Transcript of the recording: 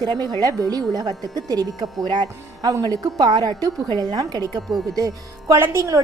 திறமைகளை வெளி உலகத்துக்கு தெரிவிக்க போறார். அவங்களுக்கு பாராட்டு புகழெல்லாம் கிடைக்க போகுது. குழந்தைங்களோட.